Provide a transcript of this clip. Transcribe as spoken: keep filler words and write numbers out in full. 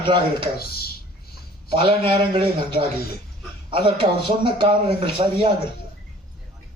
நன்றாக இருக்காது, பல நேரங்களில் நன்றாக இல்லை. அதற்கு அவர் சொன்ன காரணங்கள் சரியாக இருந்தது.